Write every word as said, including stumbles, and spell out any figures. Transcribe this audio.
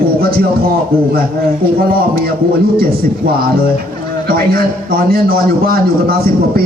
กูก็เชื่อพ่อกูไง กูก็ล่อเมียกูอายุเจ็ดสิบกว่าเลย ตอนเนี้ยตอนเนี้ยนอนอยู่บ้านอยู่กันมาสิบกว่าปี